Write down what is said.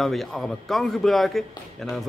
Dan weer je armen kan gebruiken, ja, dan